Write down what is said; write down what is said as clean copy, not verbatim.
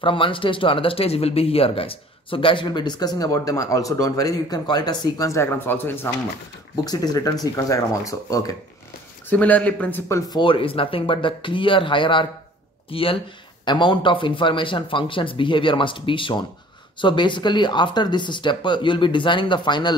From one stage to another stage, it will be here, guys. So guys, we'll be discussing about them also. Don't worry, you can call it as sequence diagrams also. In some books it is written sequence diagram also. Okay. Similarly, principle 4 is nothing but the clear hierarchical amount of information, functions, behavior must be shown. So basically after this step, you will be designing the final